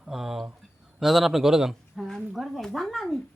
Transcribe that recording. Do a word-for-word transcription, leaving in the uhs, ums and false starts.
ও, না যান, আপনি ঘরে যান। হ্যাঁ, আমি ঘরে যাই, যান না আমি।